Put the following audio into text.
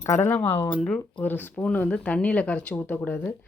கடலை மாவு வந்து ஒரு ஸ்பூன் வந்து தண்ணியில் கரைச்சி ஊற்றக்கூடாது.